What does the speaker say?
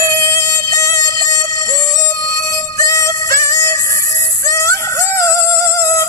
لكم تفسحوا.